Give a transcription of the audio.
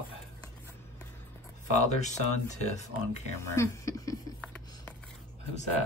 Father-son tiff on camera. Who's that?